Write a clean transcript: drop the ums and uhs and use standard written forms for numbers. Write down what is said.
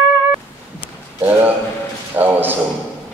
Anna Allison.